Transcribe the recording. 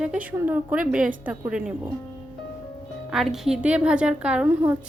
এটাকে সুন্দর করে বেরেস্তা করে নেব। আর ঘি দিয়ে ভাজার কারণ হচ্ছে